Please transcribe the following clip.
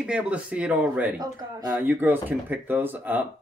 Be able to see it already. Oh gosh. You girls can pick those up.